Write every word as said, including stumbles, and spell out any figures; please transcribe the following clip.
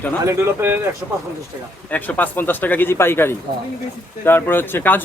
Island হলো আপনার একশো পাঁচ পঞ্চাশ টাকা। একশো পাঁচ পঞ্চাশ টাকা কেজি পাইকারি। তারপর হচ্ছে কাজু।